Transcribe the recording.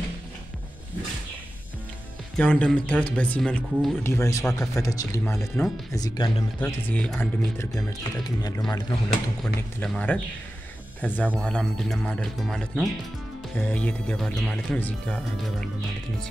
ያው እንደምታዩት በዚህ መልኩ device ዋ ከፈተችልኝ ማለት ነው። እዚህ ጋር እንደምታዩት እዚህ 1 ሜትር ገመድ ተጠቅሜያለሁ ማለት ነው፣ ሁለቱን connect ለማድረግ። ከዛ በኋላ ምንድነው የማደርገው ማለት ነው፣ የት እገባለሁ ማለት ነው። እዚህ ጋር እገባለሁ ማለት ነው።